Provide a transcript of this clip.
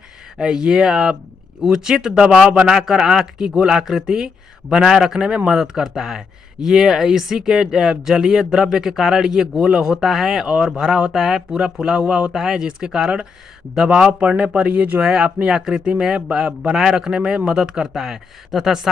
ये उचित दबाव बनाकर आंख की गोल आकृति बनाए रखने में मदद करता है। ये इसी के जलीय द्रव्य के कारण ये गोल होता है और भरा होता है, पूरा फूला हुआ होता है, जिसके कारण दबाव पड़ने पर ये जो है अपनी आकृति में बनाए रखने में मदद करता है तथा।